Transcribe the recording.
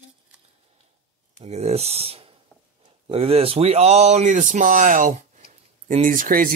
Look at this. Look at this. We all need a smile in these crazy